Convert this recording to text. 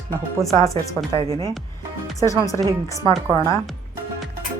ನಾನು ಉಪ್ಪನ್ನು ಸಹ ಸೇರಿಸ್ಕೊತಾ ಇದ್ದೀನಿ. ಸೇರಿಸ್ಕೊಂಡು ಸರಿ ಹೀಗೆ ಮಿಕ್ಸ್ ಮಾಡ್ಕೊಳ್ಳೋಣ.